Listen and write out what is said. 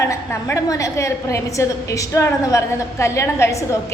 നമ്മുടെ മോനെ കയറി പ്രേമിച്ചതും ഇഷ്ടമാണെന്ന് പറഞ്ഞതും കല്യാണം കഴിച്ചതും ഒക്കെ.